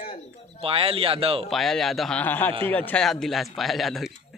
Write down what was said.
पायल यादव। पायल यादव, हाँ, हाँ, हाँ, ठीक, अच्छा याद दिलास, पायल यादव।